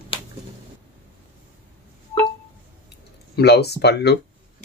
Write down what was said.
Blouse, பல்லு.